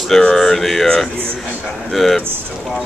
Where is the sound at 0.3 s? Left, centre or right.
Centre.